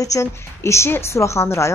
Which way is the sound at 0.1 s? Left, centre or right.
Left.